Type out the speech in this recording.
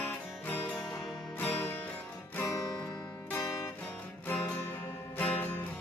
(no speech)